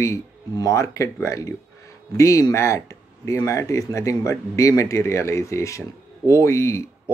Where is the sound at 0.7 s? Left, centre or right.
Left.